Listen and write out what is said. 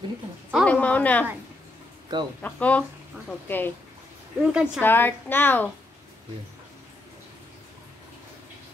Sinong mauna? Ikaw. Ako? Okay. Yung kan Start now. Yeah.